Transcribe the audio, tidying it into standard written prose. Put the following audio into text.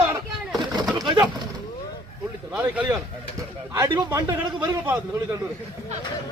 நாளை கல்யாணம் அடிமை மண்டை கணக்கு வருங்க பாலத்துல சொல்லி தண்டு.